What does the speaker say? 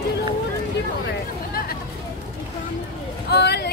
Oleh.